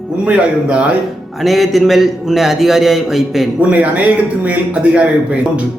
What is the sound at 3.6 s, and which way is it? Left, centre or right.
A man's voice, right.